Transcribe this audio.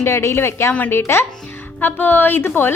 ഇടയിൽ വെക്കാൻ വേണ്ടിയിട്ട്. അപ്പോൾ ഇതുപോലെ.